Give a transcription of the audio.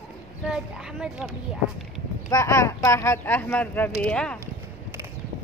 Fahad Ahmad Rabia. Fahad Ahmad Rabia.